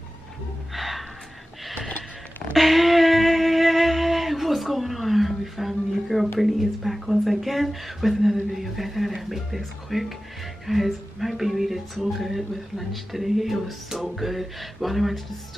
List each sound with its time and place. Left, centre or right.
0.7 s gasp: centre
2.5 s a sound: centre
6.4 s speech: centre